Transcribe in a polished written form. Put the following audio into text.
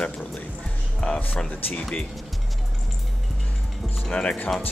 Separately from the TV. So now that